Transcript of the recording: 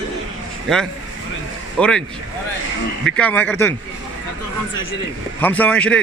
Ya. Orange. بكام هاي كرتون؟ كرتون 25. 25.